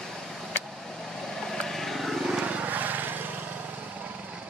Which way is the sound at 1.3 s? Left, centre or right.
Centre.